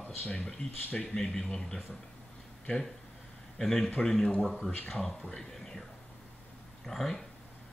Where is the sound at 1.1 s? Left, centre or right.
Centre.